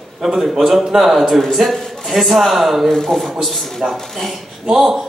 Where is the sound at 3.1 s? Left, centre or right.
Left.